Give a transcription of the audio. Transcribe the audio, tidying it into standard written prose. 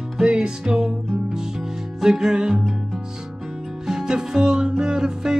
They scorch the grounds. They're falling out of favor.